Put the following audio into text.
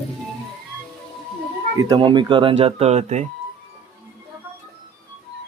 इथं मम्मी करंजा तळते.